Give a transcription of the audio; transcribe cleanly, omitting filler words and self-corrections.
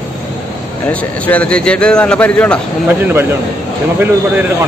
ശ്വേത ചേച്ചിയായിട്ട് നല്ല പരിചയമുണ്ടോ? പരിചയമുണ്ട്. സിനിമ ഫീൽഡിൽ ഒരുപാട് പേരുടെ.